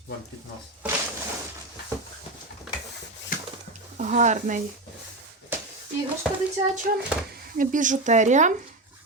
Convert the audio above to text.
Вам піднос. Гарний. Іграшка дитяча, біжутерія.